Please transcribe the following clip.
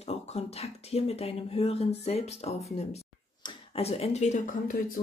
Auch Kontakt hier mit deinem höheren Selbst aufnimmst. Also entweder kommt heute so